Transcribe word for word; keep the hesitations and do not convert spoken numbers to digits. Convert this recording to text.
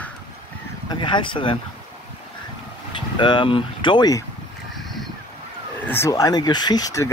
Wie heißt er denn? Ähm, Joey. So eine Geschichte.